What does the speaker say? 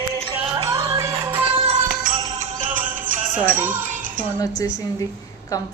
Sorry, phone వచ్చేసింది.